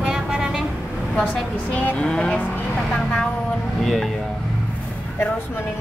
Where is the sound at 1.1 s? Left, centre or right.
Left.